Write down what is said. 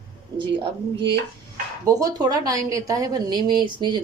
जी। अब ये बहुत थोड़ा टाइम लेता है बनने में, इसने।